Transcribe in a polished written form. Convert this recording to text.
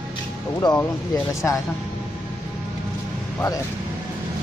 Đủ đồ luôn, về là xài thôi. Quá đẹp.